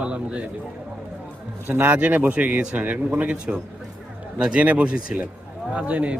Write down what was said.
পারলাম যে আচ্ছা, না জেনে বসে গিয়েছিলেন এরকম কোনো কিছু, না জেনে বসেছিলেন? না জেনে।